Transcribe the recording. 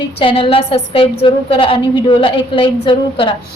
चॅनलला सबस्क्राईब जरूर करा आणि व्हिडिओला एक लाईक जरूर करा.